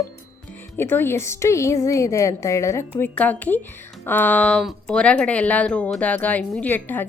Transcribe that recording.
ಇದು ಎಷ್ಟು ಈಸಿ ಇದೆ ಅಂತ ಹೇಳಿದ್ರೆ, ಕ್ವಿಕ್ಕಾಗಿ ಹೊರಗಡೆ ಎಲ್ಲಾದರೂ ಹೋದಾಗ ಇಮಿಡಿಯೇಟಾಗಿ.